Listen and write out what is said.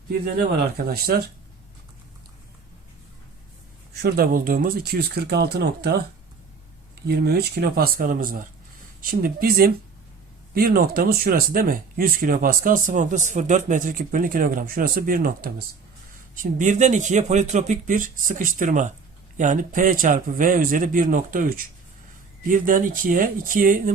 Bir de ne var arkadaşlar? Şurada bulduğumuz 246.23 kilopaskalımız var. Şimdi bizim bir noktamız şurası değil mi? 100 kilopascal 0.04 metreküp bölü kilogram. Şurası bir noktamız. Şimdi 1'den 2'ye politropik bir sıkıştırma. Yani P çarpı V üzeri 1.3. 1'den 2'ye 2'nin.